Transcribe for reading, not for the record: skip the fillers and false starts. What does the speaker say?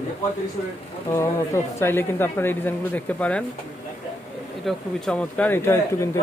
তো চাইলে কিন্তু আপনারা এই ডিজাইনগুলো দেখতে পারেন। এটাও খুবই চমৎকার। এটা একটু কিন্তু।